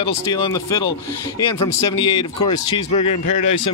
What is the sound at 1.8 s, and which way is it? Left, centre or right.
Speech, centre.